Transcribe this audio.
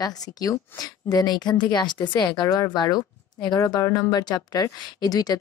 CQ. দেন এইখান থেকে আসতেছে 11 আর 12, 11 12 নম্বর চ্যাপ্টার, এই দুইটা।